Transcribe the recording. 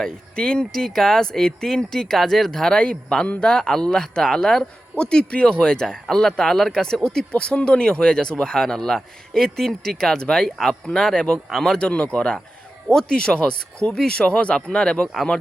তিনটি কাজ, এই তিনটি কাজের ধারাই বান্দা আল্লাহ তাআলার অতি প্রিয় হয়ে যায়, আল্লাহ তাআলার কাছে অতি পছন্দনীয় হয়ে যায়। সুবহানাল্লাহ। এই তিনটি কাজ ভাই আপনার এবং আমার জন্য করা অতি সহজ, খুবই সহজ আপনার এবং আমার।